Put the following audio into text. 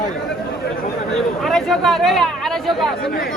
250 250।